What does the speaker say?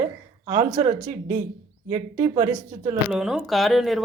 Answer వచ్చి D, ఎట్టి పరిస్థితులలోనూ కార్యనిర్వహణ.